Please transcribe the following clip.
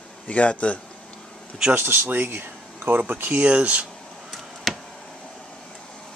You got the Justice League Kotobukiyas.